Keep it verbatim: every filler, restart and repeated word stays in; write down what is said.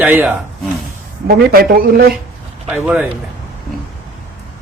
ใจอ่ะ อืม บ่มีไปตัวอื่นเลย ไปบ่ได้ไหม อืม